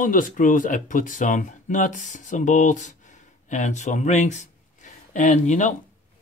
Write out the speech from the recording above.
On the screws I put some nuts, some bolts and some rings. And you know,